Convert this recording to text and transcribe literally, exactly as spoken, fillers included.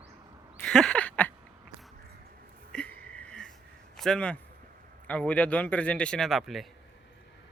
चल मग, उद्या दोन प्रेझेंटेशन आहेत आपले.